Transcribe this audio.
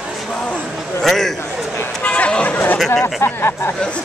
Hey.